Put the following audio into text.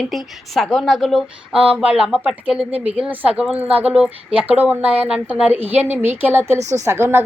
ఏంటి సగం నగలు వాళ్ళ అమ్మ పట్టుకెళ్ళింది, మిగిలిన సగం నగలు ఎక్కడో ఉన్నాయని అంటున్నారు. ఇవన్నీ మీకెలా తెలుసు? సగం నగలు.